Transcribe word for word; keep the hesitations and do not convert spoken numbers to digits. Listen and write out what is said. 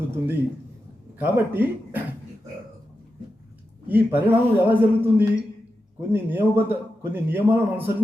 జరుగుతుంది. కాబట్టి ఈ పరిణామం ఎలా జరుగుతుంది? కొన్ని నియమబద్ధ కొన్ని నియమాలను అనుసరించి.